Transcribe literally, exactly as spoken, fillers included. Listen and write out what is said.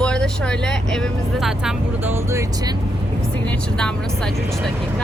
Bu arada şöyle, evimizde zaten burada olduğu için Signature'dan burası sadece üç dakika.